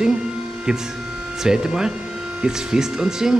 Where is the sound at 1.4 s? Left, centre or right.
Centre.